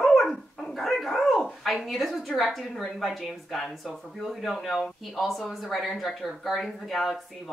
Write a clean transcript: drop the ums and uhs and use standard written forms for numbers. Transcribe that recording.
Going! I'm gonna go! I knew this was directed and written by James Gunn, so for people who don't know, he also was the writer and director of Guardians of the Galaxy.